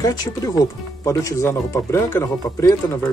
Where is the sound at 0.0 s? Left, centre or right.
Centre.